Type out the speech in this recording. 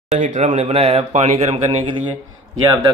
Heater हमने बनाया है पानी गर्म करने के लिए। ये आप।